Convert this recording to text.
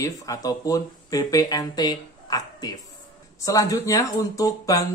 Ataupun BPNT aktif. Selanjutnya untuk